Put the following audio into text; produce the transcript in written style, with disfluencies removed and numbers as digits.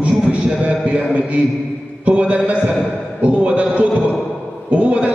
وشوف الشباب بيعمل إيه. هو ده المثل، وهو ده القدوة، وهو ده.